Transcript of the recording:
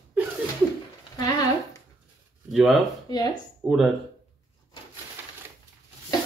I have. You have? Yes. Who that?